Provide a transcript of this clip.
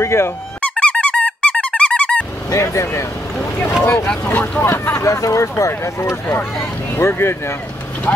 We go. Damn, damn, damn. Oh, that's the worst part. That's the worst part. That's the worst part. We're good now.